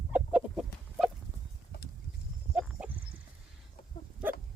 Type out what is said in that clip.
(no speech)